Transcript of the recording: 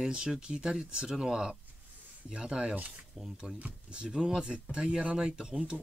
練習聞いたりするのは嫌だよ、本当に。自分は絶対やらないって本当。